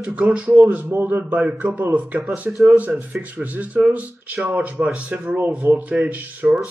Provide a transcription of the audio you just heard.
To control is modeled by a couple of capacitors and fixed resistors charged by several voltage sources.